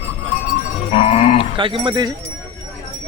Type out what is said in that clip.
काय किंमत आहे याची?